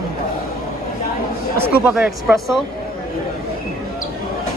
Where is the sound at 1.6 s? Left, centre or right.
Centre.